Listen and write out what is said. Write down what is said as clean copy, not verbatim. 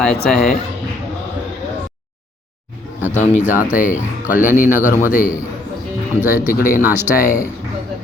जायचं आहे. आता मी जात आहे कल्याणी नगरमध्ये. आमचा तिकडे नाश्ता आहे.